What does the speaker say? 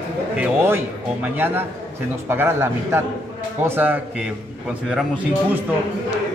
Que hoy o mañana se nos pagará la mitad, cosa que consideramos injusto.